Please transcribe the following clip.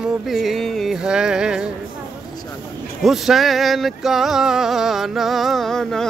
Movie है हुसैन का नाना।